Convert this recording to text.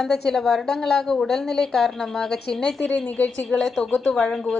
கடந்த சில வருடங்களாக உடல்நிலை காரணமாக சின்னத்திரை நிகழ்ச்சிகளை தொகுத்து வழங்குவதில்.